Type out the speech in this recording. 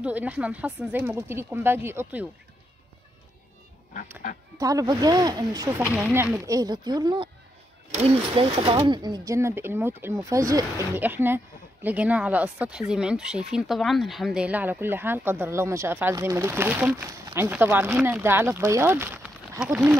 ان إحنا نحصن زي ما قلت لكم باقي الطيور. تعالوا بقى نشوف إحنا هنعمل إيه لطيورنا، وان إزاي طبعا نتجنب الموت المفاجئ اللي إحنا لقيناه على السطح زي ما أنتم شايفين. طبعا الحمد لله على كل حال، قدر الله ما شاء فعل. زي ما قلت لكم عندي طبعا هنا ده علف بياض، هاخد منه.